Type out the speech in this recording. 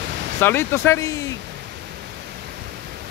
Saluditos, Eric.